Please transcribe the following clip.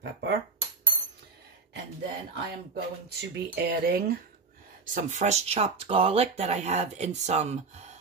Pepper. And then I am going to be adding some fresh chopped garlic that I have in some